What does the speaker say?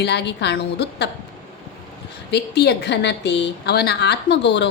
ಕೀಳಾಗಿ ಕಾಣುವುದು ತಪ್ಪು. ವ್ಯಕ್ತಿಯ ಘನತೆ, ಅವನ ಆತ್ಮಗೌರವ.